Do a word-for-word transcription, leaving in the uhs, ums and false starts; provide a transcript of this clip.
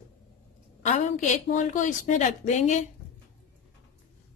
अब हम cake mould को इसमें रख देंगे।